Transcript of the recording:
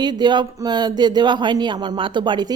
দেওয়া হয়নি, আমার মা তো বাড়িতেই।